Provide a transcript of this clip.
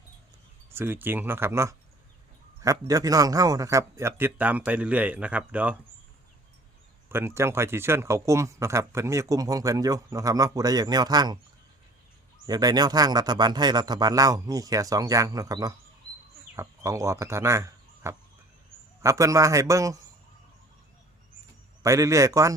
ชื่อจริงเนาะครับเนาะ ครับ เดี๋ยวพี่น้องเฮานะครับแอบติดตามไปเรื่อยๆนะครับ เดี๋ยวเพิ่นจังค่อยสิเชิญเข้ากลุ่มนะครับ เพิ่นมีกลุ่มของเพิ่นอยู่นะครับเนาะ ผู้ใดอยากแนวทาง อยากได้แนวทางรัฐบาลไทยรัฐบาลลาว มีแค่สองอย่างเนาะครับเนาะ ครับ ของ อ.พัฒนาครับ ครับ เพิ่นว่าให้เบิ่งไปเรื่อยๆก่อน